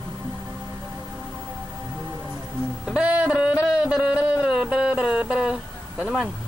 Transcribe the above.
Ito naman.